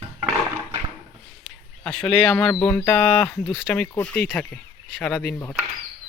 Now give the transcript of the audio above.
আসলে আমার বোনটা দুষ্টামি করতেই থাকে সারাদিন ভর।